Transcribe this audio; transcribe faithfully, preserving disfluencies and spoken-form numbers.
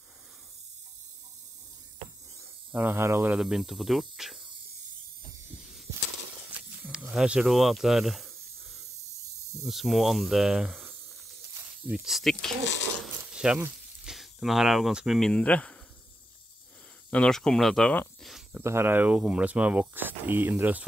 Her er her allerede begynt å få gjort. Her ser du òg at det er små andre utstikk kommer. Denne her er jo ganske mye mindre. Det er norsk humle dette òg. Dette her er jo humle som har vokst i Indre Østfold.